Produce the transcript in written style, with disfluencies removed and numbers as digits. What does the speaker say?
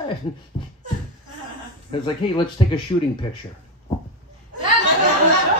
I was like, hey, let's take a shooting picture.